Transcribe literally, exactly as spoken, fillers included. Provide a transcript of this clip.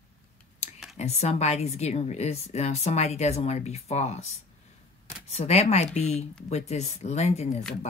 And somebody's getting, uh, somebody doesn't want to be false. So that might be what this lending is about.